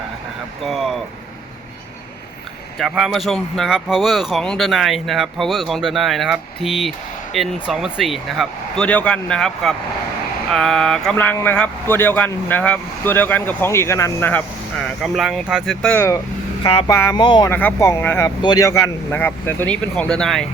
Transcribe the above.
นะครับก็ จะพามาชมนะครับ power ของ The Nine นะครับ power ของ The Nine นะครับ TN 2004นะครับ ตัวเดียวกันนะครับกับ กำลังนะครับตัวเดียวกันนะครับ ตัวเดียวกันกับของเอกนันท์นะครับกำลังทรานซิสเตอร์คาปาหม้อนะครับกล่องนะครับตัวเดียวกันนะครับ แต่ตัวนี้เป็นของ The Nine.